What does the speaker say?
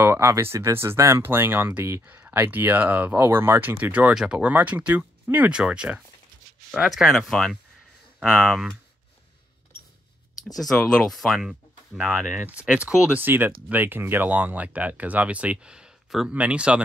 Obviously this is them playing on the idea of, oh, we're marching through Georgia, but we're marching through New Georgia. So that's kind of fun. It's just a little fun nod, and it's cool to see that they can get along like that, because obviously for many Southern